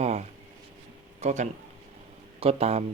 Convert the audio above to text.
ก็ตาม